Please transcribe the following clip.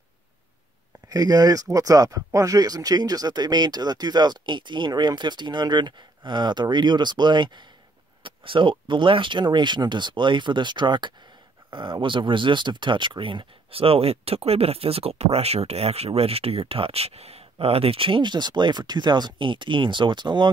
Hey guys, what's up? I want to show you some changes that they made to the 2018 Ram 1500, the radio display. So the last generation of display for this truck was a resistive touchscreen. So it took quite a bit of physical pressure to actually register your touch. They've changed display for 2018, so it's no longer